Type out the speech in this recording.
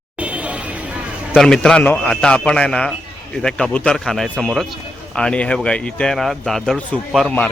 तर मित्रांनो, आता आपण आहे ना इथे कबूतरखाना आहे समोरच आणि हे बघा, इथे आहे ना दादर सुपर.